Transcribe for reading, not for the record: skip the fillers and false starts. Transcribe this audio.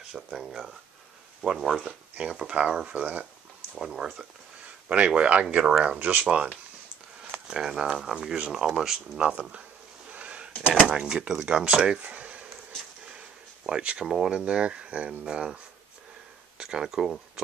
That thing wasn't worth it. Amp of power for that wasn't worth it. But anyway, I can get around just fine, and I'm using almost nothing. And I can get to the gun safe. Lights come on in there, and it's kind of cool. It's